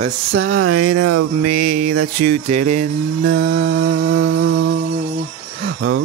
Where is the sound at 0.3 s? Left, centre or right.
Right.